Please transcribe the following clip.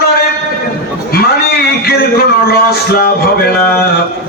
মালিকের কোনো লস লাভ হবে না।